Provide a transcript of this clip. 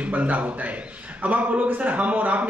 बंदा होता है। अब आप बोलोगे सर हम और आप।